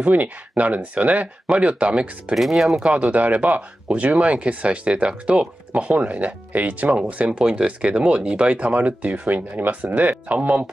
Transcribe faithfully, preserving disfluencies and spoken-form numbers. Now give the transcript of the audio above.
風になるんですよね。マリオットアメックスプレミアムカードであれば、ごじゅうまんえん決済していただくと、まあ、本来ね、いちまんごせんポイントですけれども、にばい貯まるっていう風になりますんで、さんまん。